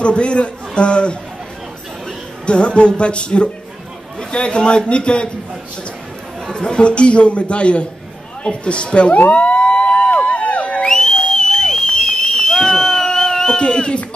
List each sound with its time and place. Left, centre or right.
0.0 s a man's voice: left
2.4 s a man's voice: left
6.6 s a man's voice: left
9.3 s emergency vehicle: left
10.1 s a sound: left
10.6 s whistle: left
10.9 s whistle: centre
11.9 s a sound: centre
13.6 s a man's voice: left